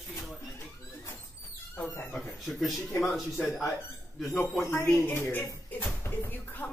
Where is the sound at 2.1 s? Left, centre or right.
Centre.